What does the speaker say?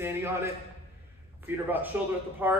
Standing on it, feet are about shoulder width apart.